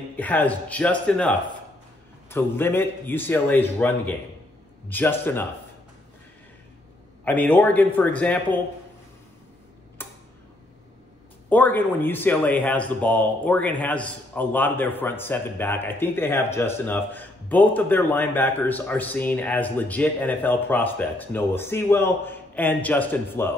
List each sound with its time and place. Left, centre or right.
0.1 s a man's voice: centre
7.2 s a man's voice: centre
10.0 s tick-tock: centre
11.4 s speech: centre